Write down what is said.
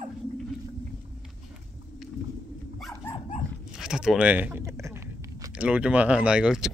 다 도네. 일로 오지마. 나 이거.